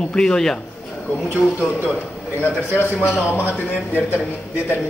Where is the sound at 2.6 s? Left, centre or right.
Left.